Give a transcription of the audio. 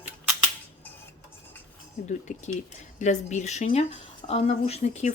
Йдуть такі для збільшення навушників.